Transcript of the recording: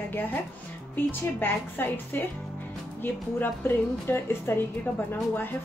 गया है। पीछे बैक साइड से ये पूरा प्रिंट इस तरीके का बना हुआ है।